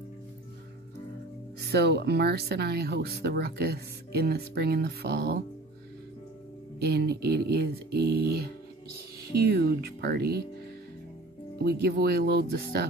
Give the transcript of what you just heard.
So Marce and I host the Ruckus in the spring and the fall, and it is a huge party. We give away loads of stuff.